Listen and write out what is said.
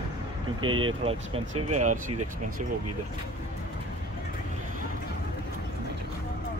क्योंकि ये थोड़ा एक्सपेंसिव है, हर चीज़ एक्सपेंसिव होगी इधर।